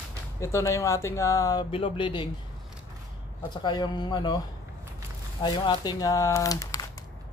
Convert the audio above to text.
Ito na yung ating bill of lading. At saka yung ano, yung ating